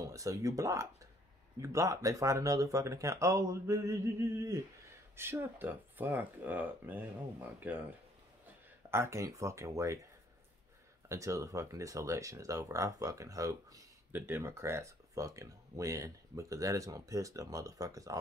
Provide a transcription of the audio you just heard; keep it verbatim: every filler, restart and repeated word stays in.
So you blocked. You blocked. They find another fucking account. Oh, shut the fuck up, man. Oh my god. I can't fucking wait until the fucking this election is over. I fucking hope the Democrats fucking win, because that is gonna piss the motherfuckers off.